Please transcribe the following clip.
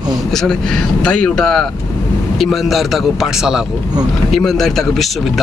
त्यस कारण दाइ एउटा इमान्दारिताको पाठशाला हो, इमान्दारिताको विश्वविद्यालय।